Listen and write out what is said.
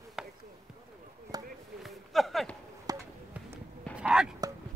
Nej! Tak!